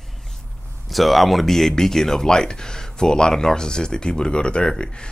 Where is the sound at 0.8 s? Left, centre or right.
Centre.